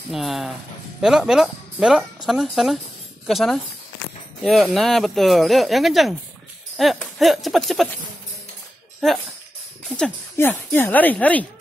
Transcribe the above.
Nah, belok, belok, belok, sana, sana, ke sana. Yuk, nah betul. Yuk, yang kencang. Ayo, ayo, cepat, cepat. Ayo, kencang. Ya, ya, lari, lari.